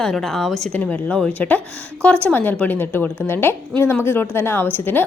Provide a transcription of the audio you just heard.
അതിനോട് ആവശ്യത്തിന് വെള്ളം ഒഴിച്ചിട്ട് കുറച്ച് മഞ്ഞൾപ്പൊടി ഇട്ട് കൊടുക്കുന്നുണ്ട്. ഇനി നമുക്ക് ഇതിലോട്ട് തന്നെ ആവശ്യത്തിന്